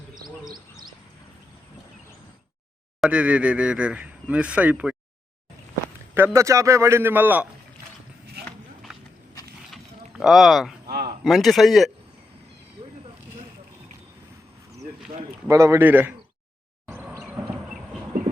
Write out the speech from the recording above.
అరే రే రే రే రే, మిస్ అయిపోయి పెద్ద చేపే పడింది మళ్ళా. మంచి సయ్యే బడబడి రే.